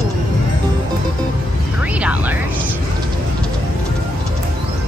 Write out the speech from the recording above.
$3.